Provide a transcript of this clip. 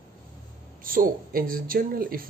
So in general, if